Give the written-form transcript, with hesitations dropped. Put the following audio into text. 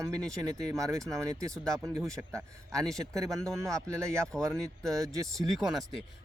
Combination येते मार्वेक्स नावाने, ते सुद्धा आपण घेऊ शकता. आणि शेतकरी बांधवांनो, आपल्याला या फवारणीत जे सिलिकॉन असते.